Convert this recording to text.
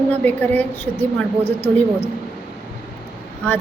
ಬೇಕಾದ್ರೆ ಶುದ್ಧಿ ಮಾಡ್ಬೋದು, ತೊಳಿಬೋದು.